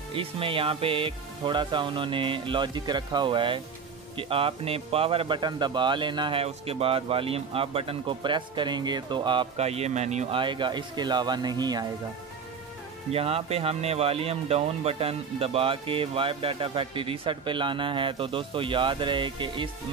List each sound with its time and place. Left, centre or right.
0.1 s speech: centre
13.1 s speech: right